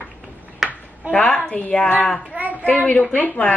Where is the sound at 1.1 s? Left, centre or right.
Left.